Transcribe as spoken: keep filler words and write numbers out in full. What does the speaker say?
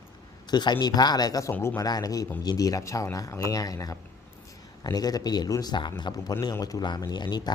คือใครมีพระอะไรก็ส่งรูปมาได้นะพี่ผมยินดีรับเช่านะเอาง่ายๆนะครับ อันนี้ก็จะเป็นเหรียญรุ่นสามนะครับหลวงพ่อเนื่องวัดจุฬามณีอันนี้